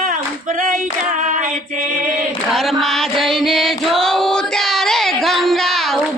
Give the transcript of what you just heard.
ઉભરાઈ જાય છે. ઘરમાં જઈને જોવું ત્યારે ગંગા.